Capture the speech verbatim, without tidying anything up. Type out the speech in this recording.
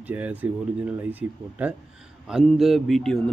Chassis original IC போட்ட அந்த பிடி வந்து.